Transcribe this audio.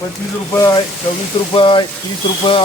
25 रुपये, 26 रुपये, 30 रुपये.